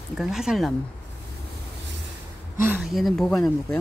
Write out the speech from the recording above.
이건 화살나무. 아, 얘는 모과나무고요.